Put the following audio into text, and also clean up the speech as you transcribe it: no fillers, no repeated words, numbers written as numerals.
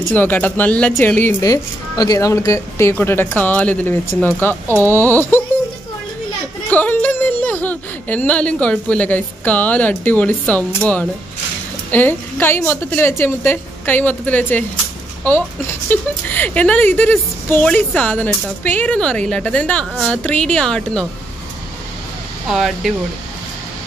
വെച്ച് നോക്കാം കേട്ടോ, നല്ല ചെളിയുണ്ട്. ഓക്കെ, നമ്മൾക്ക് ടീക്കുട്ടിയുടെ കാലിതിൽ വെച്ച് നോക്കാം. ഓ, കൊള്ളുന്നില്ല, എന്നാലും കുഴപ്പമില്ല ഗൈസ്, കാല് അടിപൊളി സംഭവമാണ്. കൈ മൊത്തത്തിൽ വെച്ചേ മുത്തേ, കൈ മൊത്തത്തിൽ വെച്ചേ. ഓ, എന്നാലും ഇതൊരു പൊളി സാധനം കേട്ടോ. പേരൊന്നും അറിയില്ല കേട്ടോ. അതെന്താ 3D ആർട്ടെന്നോ? അടിപൊളി.